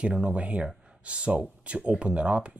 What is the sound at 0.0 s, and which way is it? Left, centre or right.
Speech, right.